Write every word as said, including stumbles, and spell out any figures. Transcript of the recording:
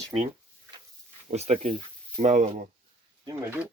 Ячмінь. Ось такий мелимо. І мелю.